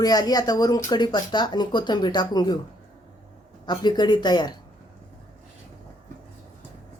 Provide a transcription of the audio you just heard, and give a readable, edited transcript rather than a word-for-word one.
आली. आता वरून कढीपत्ता आणि कोथिंबीर टाकून घेऊ. आपली कढी तयार.